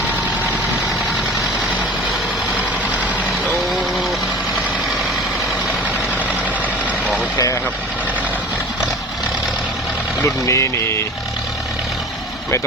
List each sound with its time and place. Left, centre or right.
10.2 s speech: left